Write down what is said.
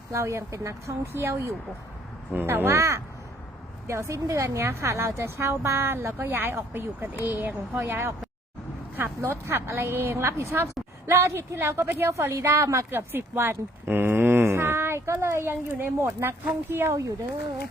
เรายังเป็นนักท่องเที่ยวอยู่ แต่ว่าเดี๋ยวสิ้นเดือนเนี้ยค่ะ เราจะเช่าบ้านแล้วก็ย้ายออกไปอยู่กันเอง พอย้ายออกไปขับรถขับอะไรเองรับผิดชอบ แล้วอาทิตย์ที่แล้วก็ไปเที่ยวฟลอริดามาเกือบ10 วัน อืม ใช่ ก็เลยยังอยู่ในโหมดนักท่องเที่ยวอยู่เด้อ